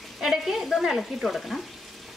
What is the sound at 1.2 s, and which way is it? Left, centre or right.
Speech, centre.